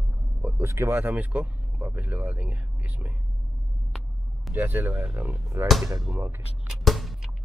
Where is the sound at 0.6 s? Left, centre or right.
Right.